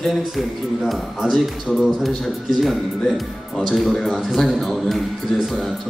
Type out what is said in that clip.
TNX 은피입니다. 아직 저도 사실 잘 믿기지가 않는데 저희 노래가 세상에 나오면 그제서야 좀.